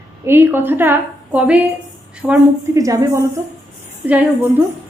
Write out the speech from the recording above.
এই কথাটা কবে সবার মুখ থেকে যাবে বলো তো? যাই হোক বন্ধু।